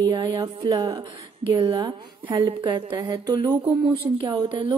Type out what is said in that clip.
या flagella help करता है। तो लोकोमोशन क्या होता है?